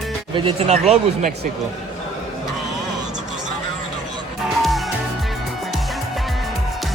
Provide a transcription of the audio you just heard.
Będziecie na vlogu z Meksyku. O, to pozdrawiamy do vlogu.